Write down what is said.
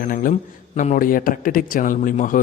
வாகனங்களும் நம்மளுடைய Tractor Tech channel மூலியமாக.